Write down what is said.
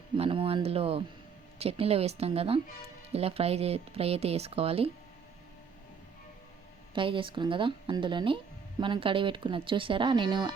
మనము అందులో చట్నీలో వేస్తాం కదా, ఇలా ఫ్రై అయితే చేసుకోవాలి. ఫ్రై చేసుకున్నాం కదా, అందులోనే మనం కడిగి పెట్టుకున్నది చూసారా, నేను.